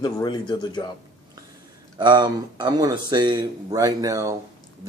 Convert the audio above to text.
Really did the job. I'm going to say right now,